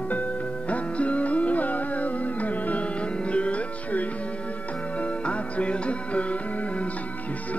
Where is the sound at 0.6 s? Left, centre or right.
Left.